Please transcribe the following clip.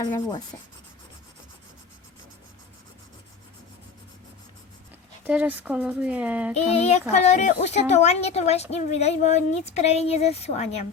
Na włosy. Teraz koloruję I jak koloruję usta, to ładnie to właśnie widać, bo nic prawie nie zasłaniam.